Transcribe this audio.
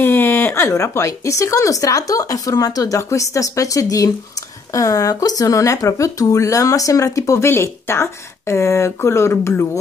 Allora, poi il secondo strato è formato da questa specie di questo non è proprio tulle, ma sembra tipo veletta, color blu.